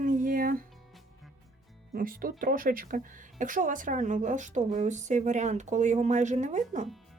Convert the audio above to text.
Є. Ось тут трошечки. Якщо вас реально влаштовує ось цей варіант, коли його майже не видно,